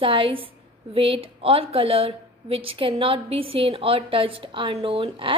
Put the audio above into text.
Size, weight or color which cannot be seen or touched are known as.